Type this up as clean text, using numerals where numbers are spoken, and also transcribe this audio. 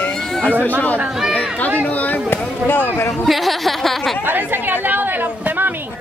A los hermanos grandes. Casi no da hembra, ¿no? No, pero Parece que al lado de mami.